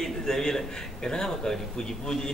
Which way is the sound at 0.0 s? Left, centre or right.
Centre.